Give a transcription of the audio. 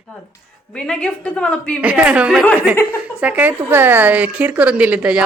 बिना गिफ्ट तुम्हाला पी. सकाळी तू खीर करून दिली त्याच्या.